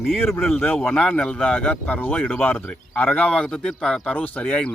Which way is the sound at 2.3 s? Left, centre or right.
Left.